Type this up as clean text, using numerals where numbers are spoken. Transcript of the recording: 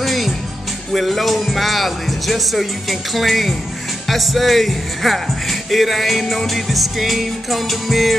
With low mileage, just so you can clean. I say, it ain't no need to scheme. Come to me.